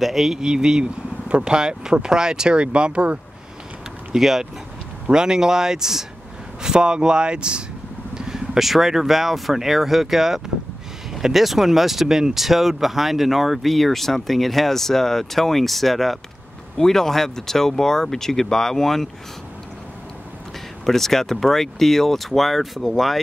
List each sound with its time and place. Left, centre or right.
0.0 s speech: centre; by 3.2 s right
4.1 s speech: centre
20.8 s speech: centre